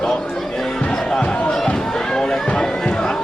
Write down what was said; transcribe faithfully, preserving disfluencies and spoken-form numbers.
Do Nisztala, Nisztal pole karne.